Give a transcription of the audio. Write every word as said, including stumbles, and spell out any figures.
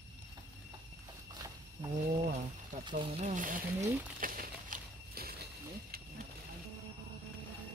អូ កាត់តងណាអានេះ។